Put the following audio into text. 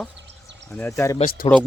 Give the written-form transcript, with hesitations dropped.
અને અત્યારે બસ થોડોક.